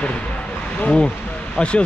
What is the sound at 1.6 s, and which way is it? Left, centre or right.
Speech, left.